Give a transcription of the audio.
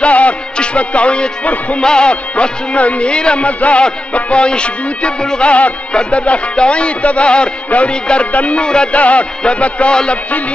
چشمکایت پرخمار، ماسومه می‌ره مزار، به پایش بوت بلغار، کرده رختای توار، دوری گردن موردار، لبکا لب.